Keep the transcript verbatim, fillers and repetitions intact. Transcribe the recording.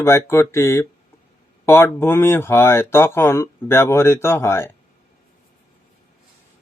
বাক্যটি পটভূমি হয় তখন ব্যবহৃত হয়।